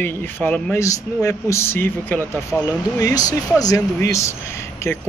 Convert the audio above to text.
E fala, mas não é possível que ela está falando isso e fazendo isso, que é.